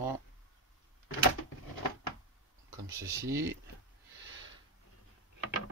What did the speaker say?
Comme ceci.